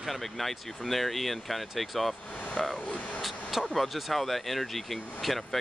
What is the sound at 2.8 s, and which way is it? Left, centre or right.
Speech, left.